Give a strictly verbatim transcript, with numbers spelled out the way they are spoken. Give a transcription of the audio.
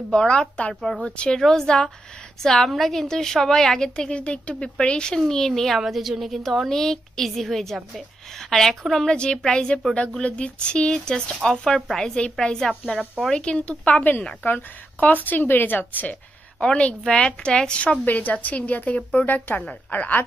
বরাত, তারপর হচ্ছে রোজা। সো আমরা কিন্তু সবাই আগের থেকে যদি একটু প্রিপারেশন নিয়ে নিই, আমাদের জন্য কিন্তু অনেক ইজি হয়ে যাবে। আর এখন আমরা যে প্রাইসে প্রোডাক্টগুলো দিচ্ছি, just offer price, এই প্রাইসে আপনারা পরে কিন্তু পাবেন না, কারণ কস্টিং বেড়ে যাচ্ছে অনেক, ভ্যাট ট্যাক্স সব বেড়ে যাচ্ছে ইন্ডিয়া থেকে প্রোডাক্ট আনার। আর।